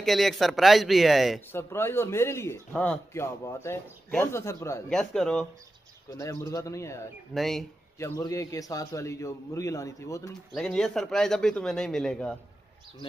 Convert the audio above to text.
के लिए एक सरप्राइज भी है। सरप्राइज और मेरे लिए? हाँ। क्या बात है, कौन सा सरप्राइज? गेस करो। कोई नया मुर्गा तो नहीं आया? नहीं। या मुर्गे के साथ वाली जो मुर्गी लानी थी वो तो नहीं? लेकिन ये सरप्राइज अभी तुम्हें नहीं मिलेगा।